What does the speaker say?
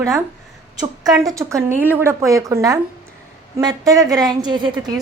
కూడా చుక్క అంటే చుక్క నీళ్ళు కూడా పోయకుండా మెత్తగా గ్రైండ్ చేసి అయితే.